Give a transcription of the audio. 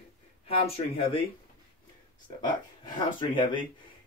Hamstring heavy, step back, hamstring heavy.